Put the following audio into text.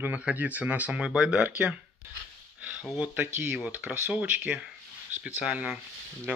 Буду находиться на самой байдарке. Вот такие вот кроссовочки специально для